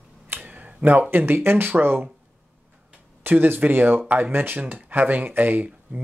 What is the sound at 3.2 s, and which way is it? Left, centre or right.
Speech, right.